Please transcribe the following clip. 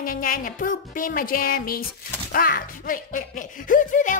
Poop in my jammies. Ah, wait, wait, wait. Who threw that